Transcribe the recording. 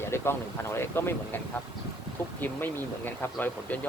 ด้วยกล้อง 1,600 ก็ไม่เหมือนกันครับ ทุกพิมพ์ไม่มีเหมือนกันครับรอยหดย่น